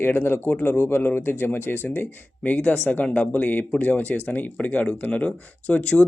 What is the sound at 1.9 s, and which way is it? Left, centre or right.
Speech, left.